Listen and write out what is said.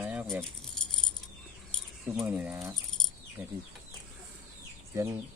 แบบ ซุมื้อนี่นะ แบบที่ เขียน